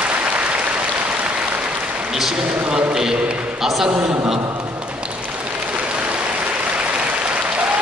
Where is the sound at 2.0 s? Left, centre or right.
Centre.